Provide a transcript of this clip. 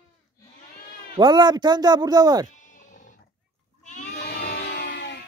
Vallahi bir tane daha burada var.